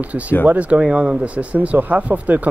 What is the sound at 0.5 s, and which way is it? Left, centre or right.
Speech, right.